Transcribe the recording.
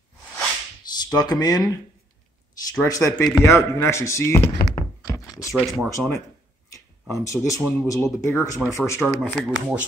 Stuck them in, stretch that baby out. You can actually see the stretch marks on it. So this one was a little bit bigger because when I first started, my figure was more